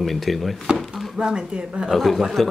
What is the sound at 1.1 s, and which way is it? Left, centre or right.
Speech, centre.